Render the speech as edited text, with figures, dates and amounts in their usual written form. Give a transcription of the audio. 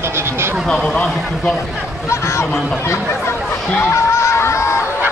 De viteză, Sabotajul, să doar să mein Patent și.